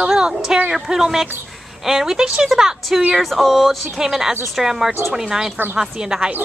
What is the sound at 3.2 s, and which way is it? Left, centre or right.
A woman's voice, centre.